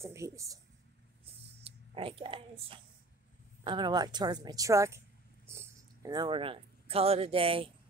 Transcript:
In peace. All right, guys. I'm going to walk towards my truck, and then we're going to call it a day.